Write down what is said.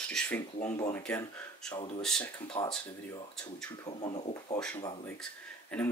Just think long bone again. So I'll do a second part to the video to which we put them on the upper portion of our legs, and then